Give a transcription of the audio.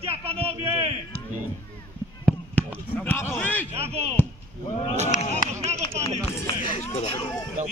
Panowie! Brawo! Brawo! Brawo, brawo pany!